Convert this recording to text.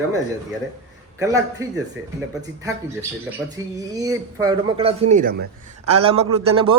રમે છે અત્યારે. કલાક થઈ જશે એટલે પછી થાકી જશે, એટલે પછી એ રમકડાથી નહીં રમે. આ રમકડું તને બહુ.